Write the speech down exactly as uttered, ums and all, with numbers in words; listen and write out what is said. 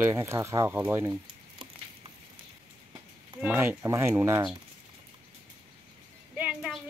เลยให้ค่าข้าวเขาร้อยหนึ่ง เอามาให้เอามาให้หนูนา แดงดำ